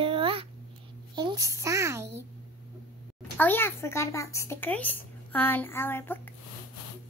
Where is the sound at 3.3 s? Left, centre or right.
Centre.